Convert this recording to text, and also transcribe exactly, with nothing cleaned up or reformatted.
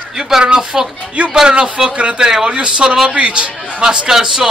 You better not fuck. You better not fuck on the table, you son of a bitch. Mascalzone.